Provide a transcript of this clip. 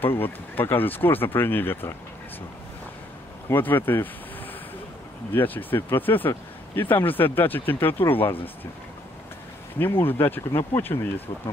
Вот показывает скорость, направление ветра. Все. Вот в этой ящик стоит процессор, и там же стоит датчик температуры, влажности. К нему же датчик напочвенный есть, вот на